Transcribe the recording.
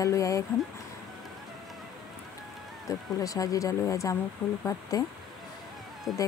লইয়া এখন তো ফুলের সাজিটা লইয়া যামু ফুল পাড়তে। তো।